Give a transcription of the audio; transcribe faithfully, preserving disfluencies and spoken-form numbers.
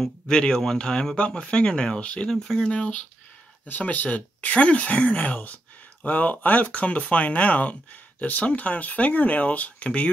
Video one time about my fingernails. See them fingernails? And somebody said, trim the fingernails. Well, I have come to find out that sometimes fingernails can be used.